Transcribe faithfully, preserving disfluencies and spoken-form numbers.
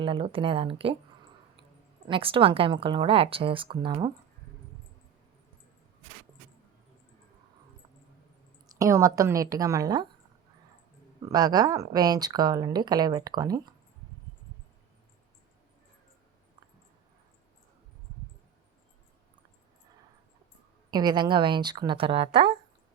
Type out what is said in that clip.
పిల్లలు తినేదానికి. నెక్స్ట్ వంకాయ ముక్కలను కూడా యాడ్ చేసుకుందాము. ఇవి మొత్తం నీట్గా మళ్ళీ బాగా వేయించుకోవాలండి కలియబెట్టుకొని. ఈ విధంగా వేయించుకున్న తర్వాత.